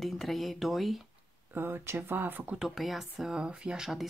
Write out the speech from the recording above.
Dintre ei doi, ceva a făcut-o pe ea să fie așa.